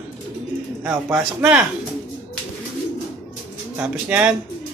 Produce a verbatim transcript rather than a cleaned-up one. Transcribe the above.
Ah, pasok na. Tapos niyan,